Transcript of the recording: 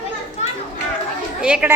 એકડા.